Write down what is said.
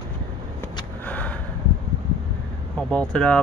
All bolted up.